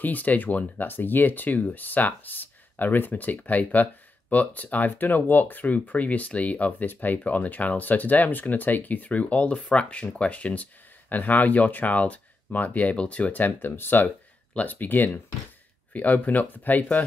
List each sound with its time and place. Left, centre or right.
0.0 s speech: left